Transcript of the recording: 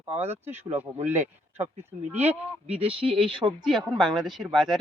পাওয়া যাচ্ছে সুলভ মূল্যে। সবকিছু মিলিয়ে বিদেশি এই সবজি এখন বাংলাদেশের বাজারে।